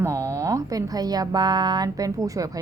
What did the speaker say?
หมอ เป็นพยาบาล เป็นผู้ช่วยพ